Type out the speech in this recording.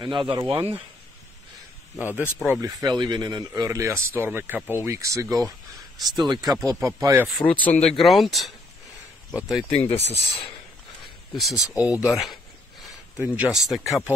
Another one. Now this probably fell even in an earlier storm a couple weeks ago. Still a couple of papaya fruits on the ground, but I think this is older than just a couple.